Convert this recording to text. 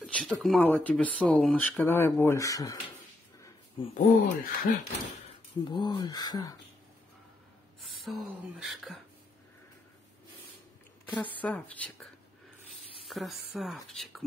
Че так мало тебе солнышко? Давай больше. Больше. Больше. Солнышко. Красавчик. Красавчик.